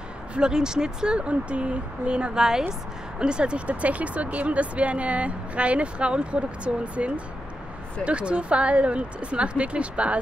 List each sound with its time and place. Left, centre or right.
0.4 s speech: centre